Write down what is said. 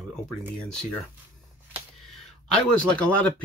Opening the ends here. I was like a lot of